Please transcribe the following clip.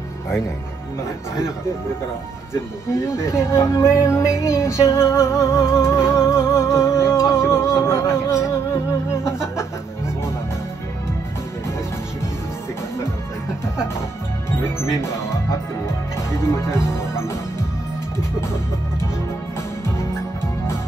会えないね。今会えなかった。これから全部入れて。そうなのよ。メンバーはあってもヘグマちゃんしか分かんなかった。